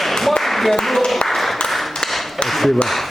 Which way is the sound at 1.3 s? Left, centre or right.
Centre.